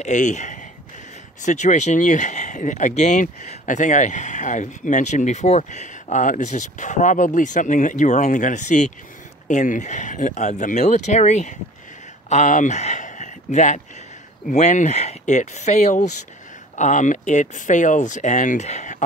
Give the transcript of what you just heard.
A situation you, again, I think I've mentioned before, this is probably something that you are only going to see in the military, that when it fails, it fails, and